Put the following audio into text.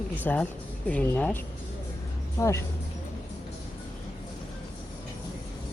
Güzel ürünler var.